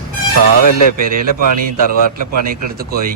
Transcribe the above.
പാവല്ലേ, പെരയിലെ പണിയും തറവാട്ടിലെ പണിയൊക്കെ എടുത്ത്.